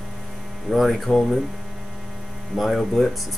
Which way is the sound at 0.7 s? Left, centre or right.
Centre.